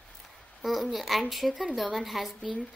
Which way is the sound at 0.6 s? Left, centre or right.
Centre.